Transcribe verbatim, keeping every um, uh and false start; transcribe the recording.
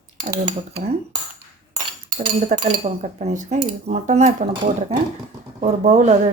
அதையும் போட்டுக்கிறேன். ரெண்டு தக்காளி பழம் கட் பண்ணி வச்சுருக்கேன். இதுக்கு மட்டும்தான் இப்போ நான் போட்டிருக்கேன். ஒரு பவுல் அது.